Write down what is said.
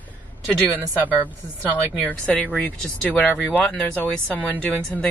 to do in the suburbs. It's not like New York City where you could just do whatever you want and there's always someone doing something.